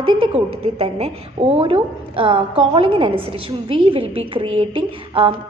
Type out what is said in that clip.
അതിന്റെ കൂട്ടത്തിൽ തന്നെ ഓരോ കോളിങ്ങിനനുസരിച്ചും we will be creating.